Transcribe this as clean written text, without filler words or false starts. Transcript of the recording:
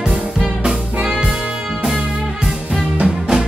(no speech)